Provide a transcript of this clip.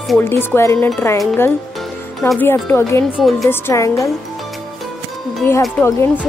Fold the square in a triangle. Now we have to again fold this triangle. We have to again